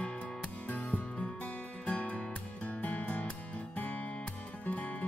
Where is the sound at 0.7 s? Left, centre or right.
Left.